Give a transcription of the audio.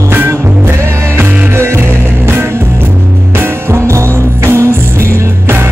Te iré como un fusil.